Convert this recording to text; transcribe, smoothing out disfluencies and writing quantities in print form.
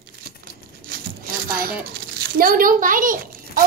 Can I bite it? No, don't bite it.